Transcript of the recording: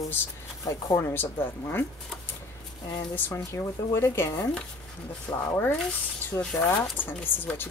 Like corners of that one. And this one here with the wood again, and the flowers, two of that, and this is what you